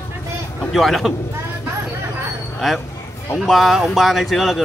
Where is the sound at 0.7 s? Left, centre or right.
Centre.